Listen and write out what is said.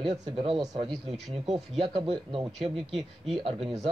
Лет собирала с родителей учеников якобы на учебники и организацию.